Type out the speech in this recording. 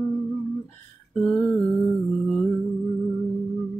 Ooh.